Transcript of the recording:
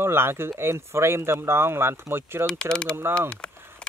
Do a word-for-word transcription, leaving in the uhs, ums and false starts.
ឡានគឺ M frame តែម្ដងឡានថ្មីជ្រើងជ្រើងតែម្ដង។